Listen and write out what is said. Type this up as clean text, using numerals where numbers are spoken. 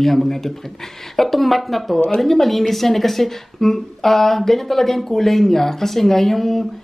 Yan, wag natin pakita. Itong mat na to, alam niyo malinis yan eh, kasi ganyan talaga yung kulay niya. Kasi nga yung